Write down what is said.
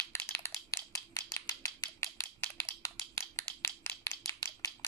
(no speech)